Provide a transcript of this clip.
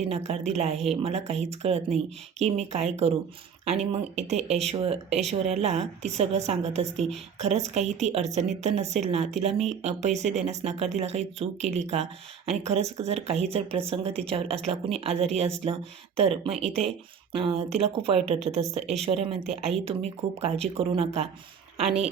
नकार दिला आहे, मला काहीच कळत नाही की मी काय करू. आणि मग इथे ऐश्वर्याला ती सगळं सांगत असते. खरंच काही ती अडचणीत तर नसेल ना? तिला मी पैसे देण्यास नकार दिला, काही चूक केली का? आणि खरंच जर काही जर प्रसंग तिच्यावर असला, कुणी आजारी असलं तर मग इथे तिला खूप वाईट वाटत असतं. ऐश्वर्या म्हणते, आई तुम्ही खूप काळजी करू नका. आणि